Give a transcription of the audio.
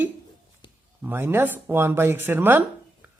Minus one by এক্সের মান।